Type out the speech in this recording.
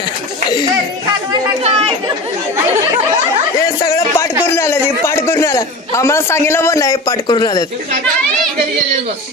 हे सगळं पाठ करून आलं, ते पाठ करून आलं. आम्हाला सांगितलं पण नाही, पाठ करून आलं.